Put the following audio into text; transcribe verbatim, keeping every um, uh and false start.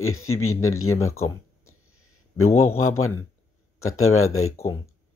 Ethibi neliemakom. Be wa huaban katawada ikong.